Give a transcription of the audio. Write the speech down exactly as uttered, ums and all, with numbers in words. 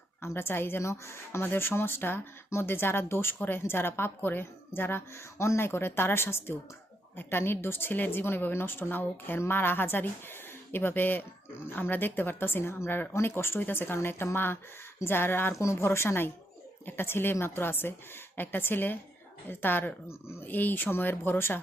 আমরা চাই যেন আমাদের সমাজটার মধ্যে যারা দোষ করে, যারা পাপ করে, যারা অন্যায় করে, তারা শাস্তি হোক। একটা নির্দোষ ছেলের জীবন এভাবে নষ্ট না হোক। হ্যাঁ, মার আহাজারি এভাবে আমরা দেখতে পারতাছি না, আমরা অনেক কষ্ট হইতাছে। কারণ একটা মা যার আর কোনো ভরসা নাই, একটা ছেলে মাত্র আছে, একটা ছেলে তার এই সময়ের ভরসা।